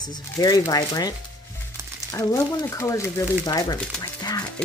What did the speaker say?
This is very vibrant. I love when the colors are really vibrant like that.